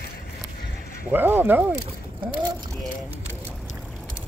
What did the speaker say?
Well, no. Yeah.